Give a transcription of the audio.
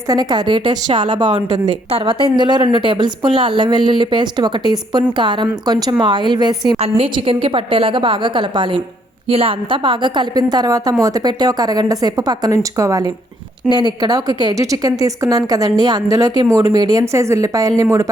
వేస్తేనే curry taste చాలా బాగుంటుంది. తర్వాత ఇందులో 2 టేబుల్ స్పూన్ల అల్లం వెల్లుల్లి paste, 1 tea spoon కారం, కొంచెం ఆయిల్ వేసి అన్నీ చికెన్కి పట్టేలాగా బాగా కలపాలి. ఇలా అంతా బాగా కలిపిన తర్వాత మూత పెట్టి ఒక అరగంట సేపు పక్కనుంచుకోవాలి. నేను ఇక్కడ 1 కేజీ చికెన్ తీసుకున్నాను కదండి. అందులోకి 3 మీడియం సైజ్ ఉల్లిపాయల్ని 3